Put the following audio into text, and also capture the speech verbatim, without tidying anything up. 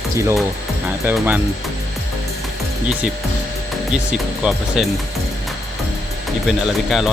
กิโลหายไปประมาณ ยี่สิบ ยี่สิบ กว่าเปอร์เซ็นต์ นี่เป็นอาราบิก้า